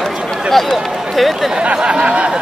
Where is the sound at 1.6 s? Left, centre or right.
Right.